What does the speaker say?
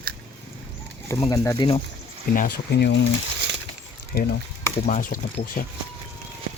Ito maganda din oh. Pinasok niyo yung ayun oh, pumasok na po siya.